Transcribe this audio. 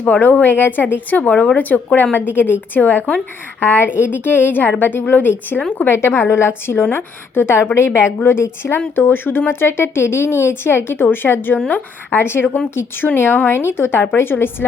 বড় হয়ে গেছে। আর দেখছো বড় বড় চোখ করে আমার দিকে দেখছে ও এখন। আর এদিকে এই ঝাড়বাতিগুলো দেখছিলাম, খুব একটা ভালো লাগছিল না। তো তারপরে এই ব্যাগগুলো দেখছিলাম, তো শুধুমাত্র একটা টেডি নিয়েছি আর কি তোরসার জন্য, আর সেরকম কিচ্ছু নেওয়া হয়নি। তো তারপরে চলে এসেছিলাম।